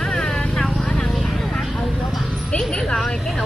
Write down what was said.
Đâu ở nào hả? Biết rồi, cái.